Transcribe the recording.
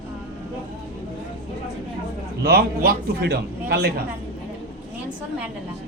Long Walk to Freedom কার লেখা? Nelson Mandela.